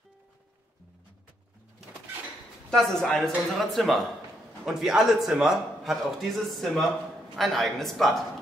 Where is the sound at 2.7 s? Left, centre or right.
Centre.